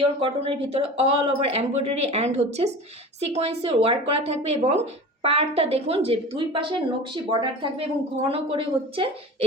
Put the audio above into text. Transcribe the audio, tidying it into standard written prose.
Pure কটনের ভিতরে all over embroidery and হচ্ছে সিকোয়েন্সের ওয়ার্ক করা থাকবে এবং পাড়টা দেখুন যে দুই পাশে নকশি বর্ডার থাকবে এবং ঘন করে হচ্ছে।